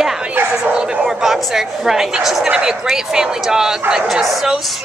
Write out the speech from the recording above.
Nadia's is a little bit more boxer. Right. I think she's going to be a great family dog, like just so sweet.